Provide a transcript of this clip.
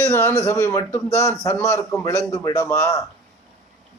ஞான சபை மட்டும்தான் சன்மார்க்கம் விளங்கும் இடமா?